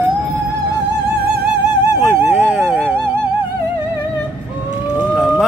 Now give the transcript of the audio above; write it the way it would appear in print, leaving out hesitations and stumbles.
Muy bien. Una